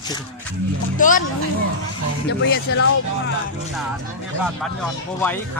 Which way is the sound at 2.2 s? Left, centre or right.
Left.